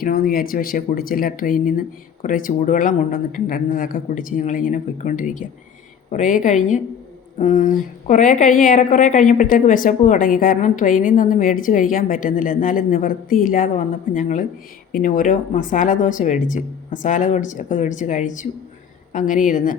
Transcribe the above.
കുടിക്കണമെന്ന് വിചാരിച്ചു, പക്ഷേ കുടിച്ചില്ല. ട്രെയിനിൽ നിന്ന് കുറേ ചൂടുവെള്ളം കൊണ്ടുവന്നിട്ടുണ്ടായിരുന്നു. അതൊക്കെ കുടിച്ച് ഞങ്ങളിങ്ങനെ പോയിക്കൊണ്ടിരിക്കുക. കുറേ കഴിഞ്ഞ് ഏറെക്കുറെ കഴിഞ്ഞപ്പോഴത്തേക്ക് വിശപ്പ് തുടങ്ങി. കാരണം ട്രെയിനിൽ നിന്നൊന്നും മേടിച്ച് കഴിക്കാൻ പറ്റുന്നില്ല. എന്നാലും നിവൃത്തിയില്ലാതെ വന്നപ്പോൾ ഞങ്ങൾ പിന്നെ ഓരോ മസാല ദോശ മേടിച്ച്, മസാല ദോശ ഒക്കെ മേടിച്ച് കഴിച്ചു. അങ്ങനെ ഇരുന്ന്.